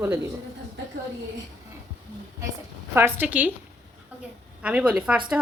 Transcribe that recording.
বলে দিব। ফার্স্টে কি? আমি বলি ফার্স্টে।